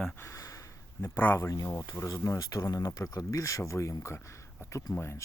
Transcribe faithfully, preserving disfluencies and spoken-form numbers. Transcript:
Неправильні отвори. З одної сторони, наприклад, більша виїмка, а тут менша.